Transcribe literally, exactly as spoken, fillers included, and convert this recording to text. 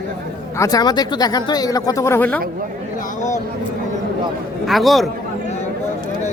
আচ্ছা, আমাদের একটু দেখান তো, এগুলো কত করে হলো? আগর।